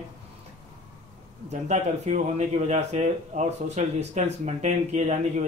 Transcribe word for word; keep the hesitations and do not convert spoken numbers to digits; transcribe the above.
जनता curfew होने की वजह से और social distance maintain किए जाने की।